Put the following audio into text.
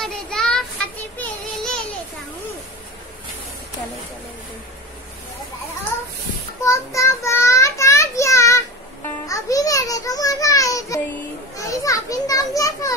आते फेरे ले लेता हूँ। चलो चलो। बात आ गया। अभी मेरे तो मजा आएगा। मेरी शॉपिंग कंप्लीट हो।